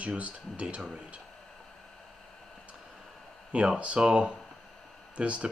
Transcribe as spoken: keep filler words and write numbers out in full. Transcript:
Reduced data rate. Yeah, so this is the